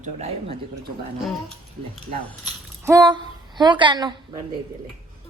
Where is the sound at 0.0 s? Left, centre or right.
Centre.